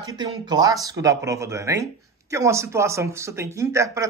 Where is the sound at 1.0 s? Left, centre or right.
Centre.